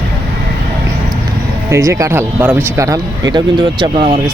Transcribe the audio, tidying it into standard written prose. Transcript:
এই যে কাঁঠাল, 12 মাসি কাঁঠাল, এটাও কিন্তু হচ্ছে আপনারা আমার কাছ।